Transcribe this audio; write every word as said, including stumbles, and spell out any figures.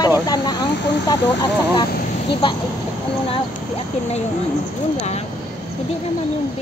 Palitan na ang kontador at saka iba, ano na, piakin na yung ano. Yun lang. Hindi naman yung.